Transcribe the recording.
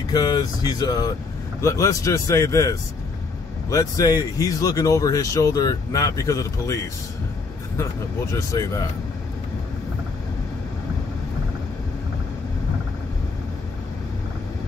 Because he's let's just say this. Let's say he's looking over his shoulder not because of the police. We'll just say that.